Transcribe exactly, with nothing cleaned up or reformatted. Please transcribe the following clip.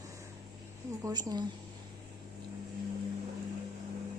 Обожнюю.